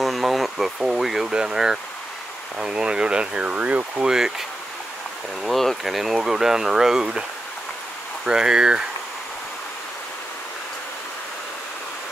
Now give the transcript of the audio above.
One moment before we go down there, I'm going to go down here real quick and look, and then we'll go down the road right here.